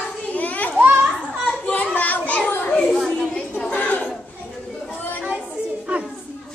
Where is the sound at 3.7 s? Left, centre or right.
Left.